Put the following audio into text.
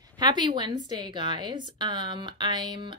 Happy Wednesday, guys. I'm